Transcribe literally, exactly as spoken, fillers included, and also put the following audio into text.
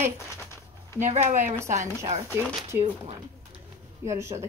Hey, never have I ever sat in the shower. Three, two, one. You gotta show the.